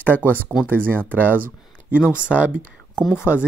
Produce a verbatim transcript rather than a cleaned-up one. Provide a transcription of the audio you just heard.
Está com as contas em atraso e não sabe como fazer.